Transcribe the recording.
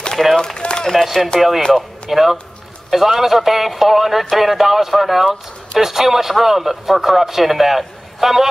You know? And that shouldn't be illegal, you know? As long as we're paying $400, $300 for an ounce, there's too much room for corruption in that. If I'm